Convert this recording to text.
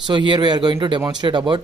So here we are going to demonstrate about